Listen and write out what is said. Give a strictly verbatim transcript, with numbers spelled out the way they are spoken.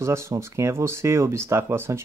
Assuntos. Quem é você? Obstáculo à santidade.